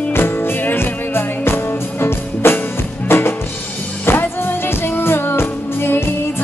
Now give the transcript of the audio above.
Cheers, everybody. 该怎么去形容你？